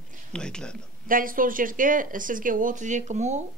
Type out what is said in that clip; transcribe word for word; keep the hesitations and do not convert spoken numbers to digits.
Айтылады. Дәл сол жерге сізге отыз екі му.